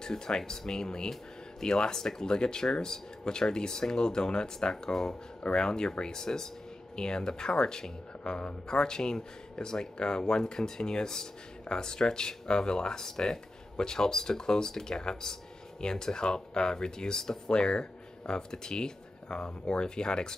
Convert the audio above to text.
Two types mainly. The elastic ligatures, which are these single donuts that go around your braces, and the powerchain. Power chain is like one continuous stretch of elastic, which helps to close the gaps and to help reduce the flare of the teeth, or if you had